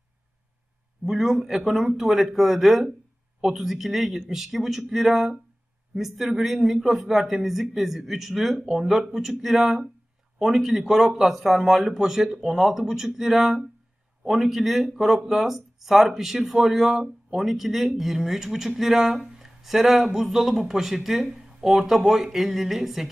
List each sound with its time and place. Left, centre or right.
1.0 s speech: centre